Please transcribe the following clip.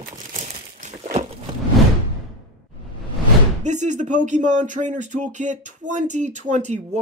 This is the Pokemon Trainer's Toolkit 2021.